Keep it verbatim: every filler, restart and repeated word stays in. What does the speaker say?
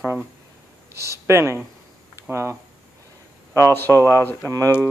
From spinning. Well, it also allows it to move.